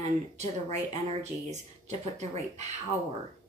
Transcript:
to the right energies to put the right power.